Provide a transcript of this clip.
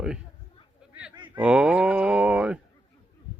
Ой. Ой.